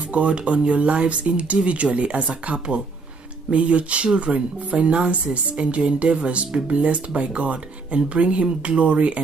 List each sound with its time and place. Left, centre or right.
0.1 s speech: right